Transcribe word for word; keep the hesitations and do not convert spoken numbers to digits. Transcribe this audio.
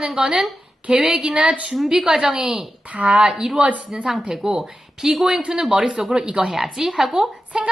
거는 계획이나 준비 과정이 다 이루어지는 상태고 be going to는 머릿속으로 이거 해야지 하고 생각.